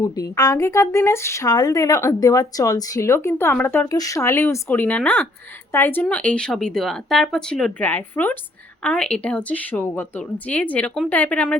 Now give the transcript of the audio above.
আগেকার দিনে শাল দেওয়ার চল ছিল, কিন্তু আমরা তো আর কেউ শাল ইউজ করি না, না, তাই জন্য এই সবই দেওয়া। তারপর ছিল ড্রাই ফ্রুটস, আর এটা হচ্ছে সৌগত। যে যেরকম টাইপের আমরা।